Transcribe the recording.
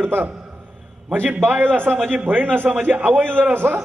करतात. म्हजी बायल आसा, म्हजी भयण आसा, म्हजी आवय जर आसा.